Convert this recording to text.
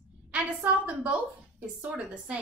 And to solve them both is sort of the same.